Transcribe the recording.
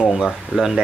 Nguồn rồi, lên.